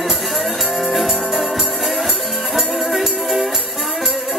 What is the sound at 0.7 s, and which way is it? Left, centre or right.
Music, centre.